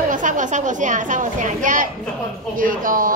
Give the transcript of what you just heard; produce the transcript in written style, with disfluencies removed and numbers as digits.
個，三個，三個先啊，三個先啊，一、二個。